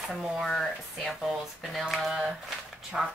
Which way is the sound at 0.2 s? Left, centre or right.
Centre.